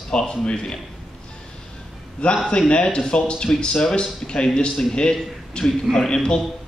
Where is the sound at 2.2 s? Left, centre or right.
Left.